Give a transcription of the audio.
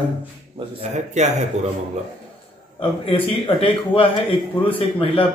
बस है, क्या है पूरा मामला? अब ऐसी अटैक हुआ है, एक पुरुष एक महिला।